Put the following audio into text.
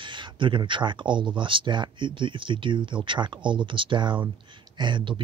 They're going to track all of us down. If they do, they'll track all of us down, and they'll be